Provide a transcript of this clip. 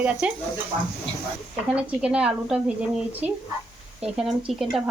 গেছে। এখানে চিকেনের আলুটা ভেজে নিয়েছি। এখানে আমি চিকেনটা।